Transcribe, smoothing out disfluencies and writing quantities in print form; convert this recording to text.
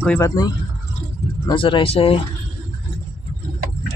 कोई बात नहीं, नज़र ऐसे।